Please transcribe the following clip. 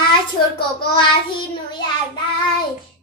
ชุดโกโกวาที่หนูอยากได้